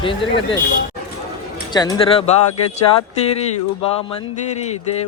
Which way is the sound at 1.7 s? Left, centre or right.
Centre.